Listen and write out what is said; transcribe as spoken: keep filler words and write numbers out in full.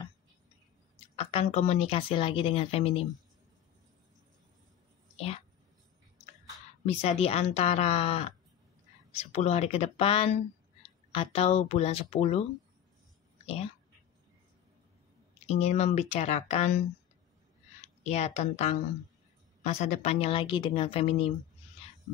Akan komunikasi lagi dengan feminim. Ya. Bisa di antara sepuluh hari ke depan atau bulan sepuluh ya. Ingin membicarakan ya tentang masa depannya lagi dengan feminim.